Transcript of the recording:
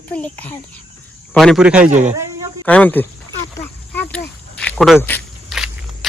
खायला. पाणीपुरी खायची काय? काय म्हणते? कुठं?